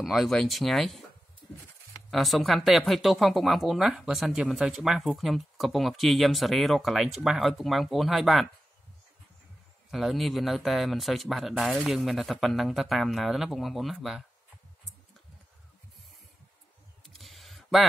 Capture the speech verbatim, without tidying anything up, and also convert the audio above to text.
កុំឲ្យវែងឆ្ងាយ សូមខន្តីអភ័យទោសផងពុកម៉ែបងប្អូនណា បើសិនជាមិនសូវច្បាស់ ព្រោះខ្ញុំកំពុងព្យាយាមសេរីរកកន្លែងច្បាស់ឲ្យពុកម៉ែបងប្អូនហើយបាទ។ ឥឡូវនេះវានៅតែមិនសូវច្បាស់ដដែល យើងមានតែប៉ុណ្្នឹងទៅតាមណើទៅណាពុកម៉ែបងប្អូនណាបាទ។ បាទ។